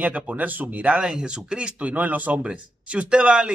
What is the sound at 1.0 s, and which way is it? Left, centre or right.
Speech, centre.